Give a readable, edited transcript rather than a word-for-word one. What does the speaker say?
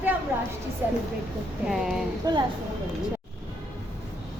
আমরা আসছি সেলিব্রেট করতে। হ্যাঁ। চলে আসুন।